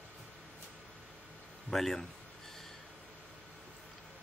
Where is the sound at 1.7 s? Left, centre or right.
Centre.